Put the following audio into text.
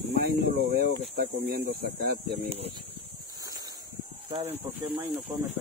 Maino lo veo que está comiendo zacate, amigos. ¿Saben por qué Maino come zacate?